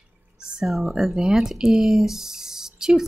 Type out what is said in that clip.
So that is 2.